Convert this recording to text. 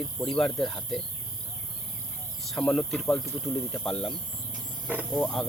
পরিবারদের হাতে সামান্য তিরপালটুকু তুলে দিতে পারলাম। ও।